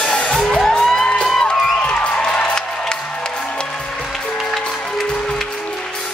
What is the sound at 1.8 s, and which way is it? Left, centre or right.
Music, left.